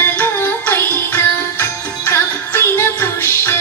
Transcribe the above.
పైన కప్పిన పుష్య.